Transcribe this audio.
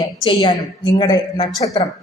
ചെയ്യാനും നിങ്ങളുടെ നക്ഷത്രം.